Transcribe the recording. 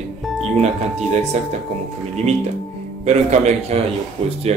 Y una cantidad exacta como que me limita. Pero en cambio aquí yo pues estoy.